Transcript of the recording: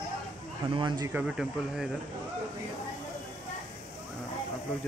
हनुमान जी का भी टेम्पल है इधर। आप लोग।